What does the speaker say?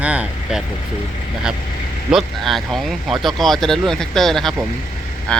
5860 นะครับ รถของหจกเจริญรุ่งเรืองแทรกเตอร์นะครับผม